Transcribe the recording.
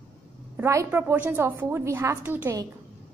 Right proportions of food we have to take.